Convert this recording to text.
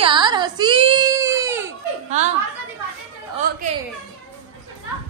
यार हंसी। हाँ ओके।